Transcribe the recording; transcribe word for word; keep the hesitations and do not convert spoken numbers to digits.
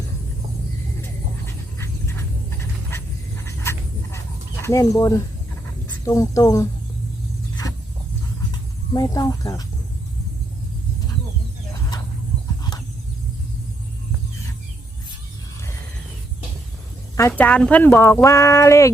เน้นบน ตรงตรงๆ ไม่ต้องกลับ อาจารย์เพิ่นบอกว่าเลข